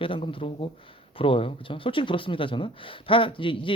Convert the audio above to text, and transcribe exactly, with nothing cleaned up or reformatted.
배당금 들어오고 부러워요. 그죠? 솔직히 부럽습니다. 저는. 다 이제 이제.